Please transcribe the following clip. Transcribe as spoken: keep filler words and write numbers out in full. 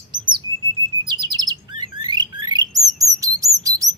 (no speech)